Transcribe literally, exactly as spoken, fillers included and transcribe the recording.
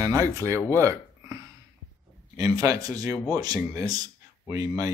And hopefully it'll work. In fact, as you're watching this, we may